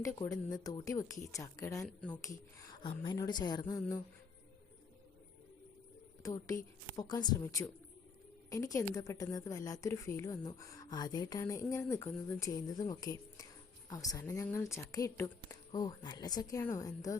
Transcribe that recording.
എന്റെ കൂടെ നിന്ന് തോട്ടി പൊക്കി ചക്കയിടാൻ നോക്കി. അമ്മ എന്നോട് ചേർന്ന് നിന്നു. തോട്ടി പൊക്കാൻ ശ്രമിച്ചു. എനിക്കെന്തോ പെട്ടെന്ന് അത് വല്ലാത്തൊരു ഫീൽ വന്നു. ആദ്യമായിട്ടാണ് ഇങ്ങനെ നിൽക്കുന്നതും ചെയ്യുന്നതുമൊക്കെ. അവസാനം ഞങ്ങൾ ചക്കയിട്ടു. ഓ, നല്ല ചക്കയാണോ എന്തോ.